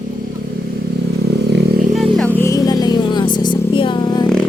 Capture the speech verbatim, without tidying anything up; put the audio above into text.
Ilan lang, iilan lang yung uh, sasakyan.